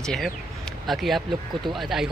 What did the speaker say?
है। बाकी आप लोग को तो आई।